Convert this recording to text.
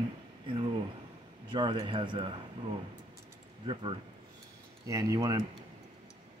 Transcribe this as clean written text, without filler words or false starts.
In a little jar that has a little dripper, and you want to